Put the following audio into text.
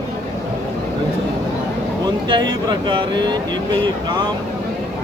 कोणत्याही प्रकारे एकही काम.